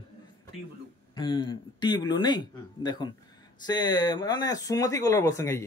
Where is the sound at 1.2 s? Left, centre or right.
Centre.